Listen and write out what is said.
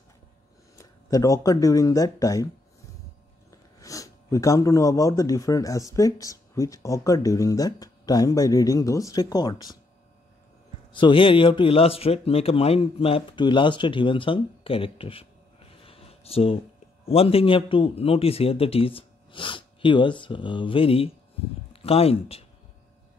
That occurred during that time. We come to know about the different aspects which occurred during that time by reading those records. So here you have to illustrate, make a mind map to illustrate Hiuen Tsang character. So one thing you have to notice here, that is, he was very kind.